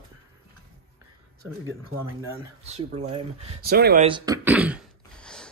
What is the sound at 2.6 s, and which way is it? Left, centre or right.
Speech, centre.